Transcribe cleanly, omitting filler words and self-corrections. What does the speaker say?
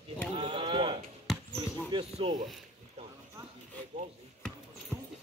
Ah, de pessoa. Então, é igualzinho.